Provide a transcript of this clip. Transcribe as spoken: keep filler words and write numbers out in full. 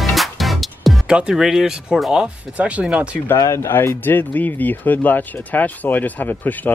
Got the radiator support off. It's actually not too bad. I did leave the hood latch attached, so I just have it pushed up.